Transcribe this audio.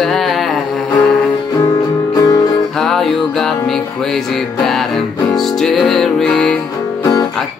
How you got me crazy, that a mystery. I